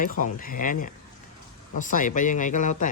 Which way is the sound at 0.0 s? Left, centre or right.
Left.